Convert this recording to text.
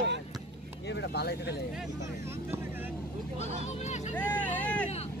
এ বেটা ভালোই তো খেলে।